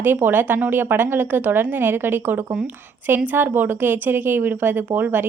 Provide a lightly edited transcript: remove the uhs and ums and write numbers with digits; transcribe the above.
அதேபோல தன்னுடைய படங்களுக்கு தொடர்ந்து நெருக்கடி கொடுக்கும் சென்சார் போர்டுக்கு எச்சரிக்கை விடுப்பது போல்.